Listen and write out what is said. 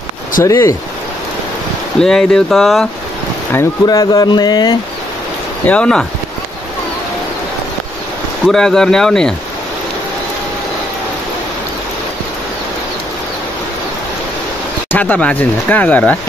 छोरी ल्याइदेऊ त, हामी कुरा गर्ने। आउ न, कुरा गर्ने, आऊ न यहाँ। छाता भाँचिन्छ कहाँ गएर?